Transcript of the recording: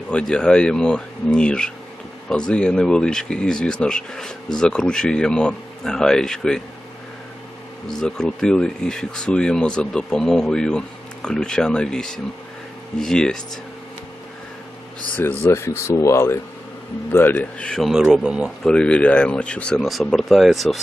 Одягаємо ніж. Тут пази є невеличкі і, звісно ж, закручуємо гаєчкою. Закрутили і фіксуємо за допомогою ключа на 8. Єсть. Все, зафіксували. Далі, що ми робимо? Перевіряємо, чи все у нас обертається.